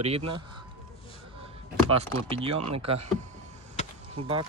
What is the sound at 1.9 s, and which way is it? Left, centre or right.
Speech, centre.